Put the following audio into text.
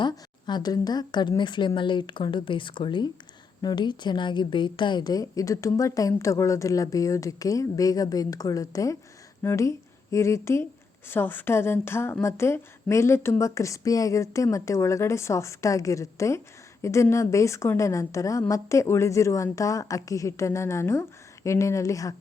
ಆದ್ದರಿಂದ ಕಡಿಮೆ ಫ್ಲೇಮಲ್ಲೇ ಇಟ್ಕೊಂಡು ಬೇಯಿಸ್ಕೊಳ್ಳಿ. ನೋಡಿ, ಚೆನ್ನಾಗಿ ಬೇಯ್ತಾ ಇದೆ. ಇದು ತುಂಬ ಟೈಮ್ ತಗೊಳ್ಳೋದಿಲ್ಲ ಬೇಯೋದಕ್ಕೆ, ಬೇಗ ಬೆಂದ್ಕೊಳ್ಳುತ್ತೆ. ನೋಡಿ, ಈ ರೀತಿ ಸಾಫ್ಟ್ ಆದಂಥ ಮತ್ತು ಮೇಲೆ ತುಂಬ ಕ್ರಿಸ್ಪಿಯಾಗಿರುತ್ತೆ ಮತ್ತು ಒಳಗಡೆ ಸಾಫ್ಟಾಗಿರುತ್ತೆ. ಇದನ್ನು ಬೇಯಿಸ್ಕೊಂಡ ನಂತರ ಮತ್ತೆ ಉಳಿದಿರುವಂಥ ಅಕ್ಕಿ ಹಿಟ್ಟನ್ನು ನಾನು ಎಣ್ಣೆಯಲ್ಲಿ.